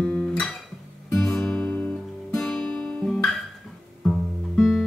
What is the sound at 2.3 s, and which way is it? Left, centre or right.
Music, centre.